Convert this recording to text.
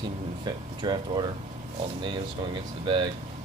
Draft order, all the names going into the bag.